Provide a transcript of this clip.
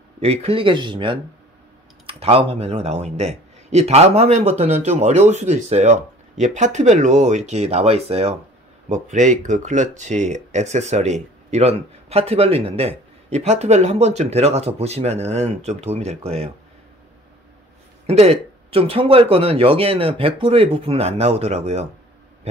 여기 클릭해 주시면 다음 화면으로 나오는데, 이 다음 화면부터는 좀 어려울 수도 있어요. 이게 파트별로 이렇게 나와 있어요. 뭐 브레이크, 클러치, 액세서리 이런 파트별로 있는데, 이 파트별로 한 번쯤 들어가서 보시면은 좀 도움이 될 거예요. 근데 좀 참고할 거는 여기에는 100%의 부품은 안 나오더라고요.